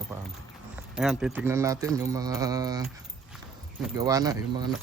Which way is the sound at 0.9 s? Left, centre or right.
Centre.